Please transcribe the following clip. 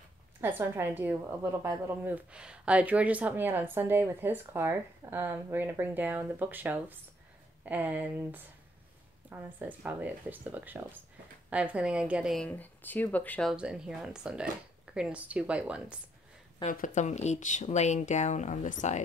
That's what I'm trying to do, a little by little move. George has helped me out on Sunday with his car. We're going to bring down the bookshelves, and honestly, that's probably it, just the bookshelves. I'm planning on getting 2 bookshelves in here on Sunday. Karina's 2 white ones. I'm going to put them each laying down on the side.